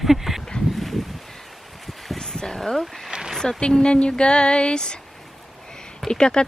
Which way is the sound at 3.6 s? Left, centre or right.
Left.